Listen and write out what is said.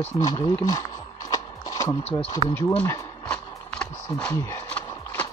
Im Regen. Ich komme zuerst zu den Schuhen. Das sind die.